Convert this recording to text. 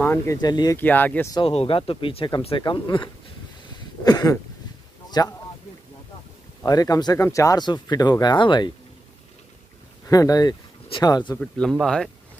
मान के चलिए कि आगे 100 होगा तो पीछे कम से कम अरे कम से कम 400 फीट होगा। हाँ भाई, 250-400 फीट लंबा है।